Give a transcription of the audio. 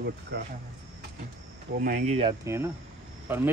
गुटखा वो महंगी जाती है ना। पर।